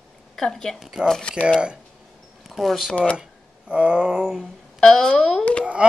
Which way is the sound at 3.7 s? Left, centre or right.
Right.